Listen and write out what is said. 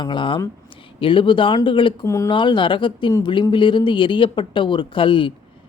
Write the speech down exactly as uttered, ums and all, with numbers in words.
எழுபது ஆண்டுகளுக்கு முன்னால் நரகத்தின் விளிம்பிலிருந்து எறியப்பட்ட ஒரு கல்.